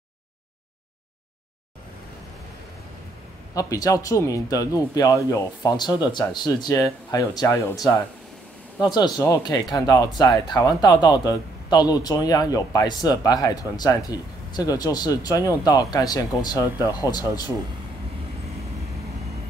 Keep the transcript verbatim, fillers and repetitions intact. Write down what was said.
那比较著名的路标有房车的展示街，还有加油站。那这时候可以看到，在台湾大道的道路中央有白色白海豚站体，这个就是专用道干线公车的候车处。